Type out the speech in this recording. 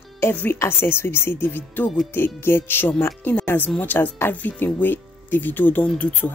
Every access wey be say Davido go take get Chioma, in as much as everything wey Davido don do to.